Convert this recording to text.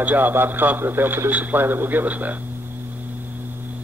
Job. I'm confident they'll produce a plan that will give us that.